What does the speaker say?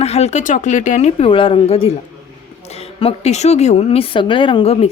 हलकं चॉकलेटी आणि पिवळा रंग दिला. मग टिश्यू घेऊन मी सगळे रंग मिक्स.